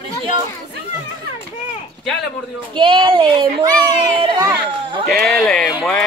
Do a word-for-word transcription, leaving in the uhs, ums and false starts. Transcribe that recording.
Ya le mordió. Que le muerda. Que le muerda.